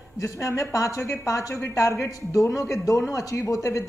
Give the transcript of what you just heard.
जिसमें हमें पांचों के पांचों के टारगेट्स दोनों के दोनों अचीव होते हुए।